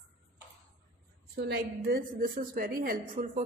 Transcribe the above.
So like this, this is very helpful for